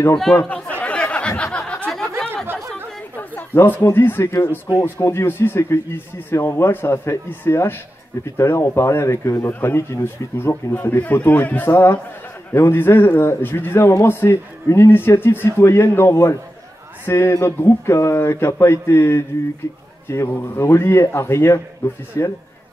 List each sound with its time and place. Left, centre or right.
0.4 s a sound: centre
3.5 s a man's voice: left
5.2 s a man's voice: left
11.7 s a man's voice: left